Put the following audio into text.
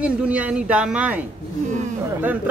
Ingin dunia ini damai.